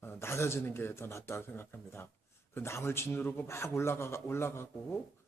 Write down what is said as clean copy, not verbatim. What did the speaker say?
낮아지는 게 더 낫다고 생각합니다. 그 남을 짓누르고 막 올라가고.